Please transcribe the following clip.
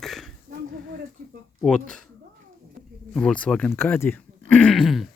Нам говорять, типу, От Volkswagen Caddy.